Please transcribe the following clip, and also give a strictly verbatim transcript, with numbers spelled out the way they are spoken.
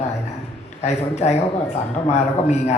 ได้นะใครสนใจเขาก็สั่งเข้ามาแล้วก็มีงาน